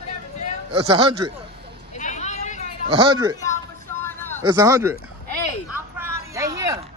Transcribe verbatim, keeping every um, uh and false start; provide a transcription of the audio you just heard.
It's a hundred. A hundred. It's a hundred. Hey, they here.